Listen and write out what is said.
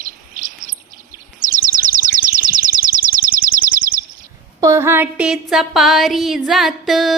पहाटेचा पारी जात.